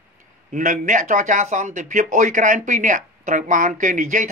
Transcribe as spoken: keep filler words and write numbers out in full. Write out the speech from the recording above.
និងអ្នកចរចាសន្តិភាពអ៊ុយក្រែនពីរនាក់ត្រូវបានគេនិយាយ។